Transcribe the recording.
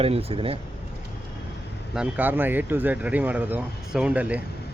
ಗಾಡಿ ನಿಲ್ಲಿಸಿದ್ದೀನಿ. ನನ್ನ ಕಾರ್ನ A to Z ready ಮಾಡಿರೋದು ಸೌಂಡಲ್ಲಿ.